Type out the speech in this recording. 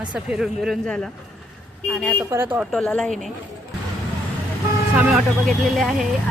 मस्त फिरून फिरून झालं आणि आता परत ऑटोला लाईन आहे. आम्ही ऑटो बघितलेले आहे.